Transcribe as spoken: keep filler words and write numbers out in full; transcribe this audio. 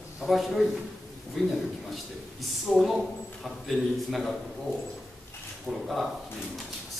幅広い分野におきまして一層の発展につながることを心から祈念いたします。